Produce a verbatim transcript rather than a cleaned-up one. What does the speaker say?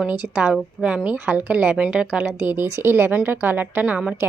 নিয়েছি, তার উপরে আমি হালকা ল্যাভেন্ডার কালার দিয়ে দিয়েছি। এই ল্যাভেন্ডার কালারটা না আমার।